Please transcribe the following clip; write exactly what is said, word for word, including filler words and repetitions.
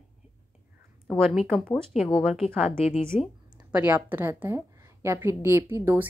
Vermi compost या गोबर की खाद दे दीजिए, पर्याप्त रहता है, या फिर D A P दो।